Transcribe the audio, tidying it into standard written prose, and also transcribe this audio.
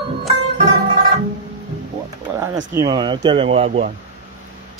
What I'm scheme, man. I tell them what I go on.